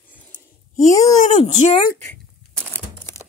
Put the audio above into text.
You little jerk.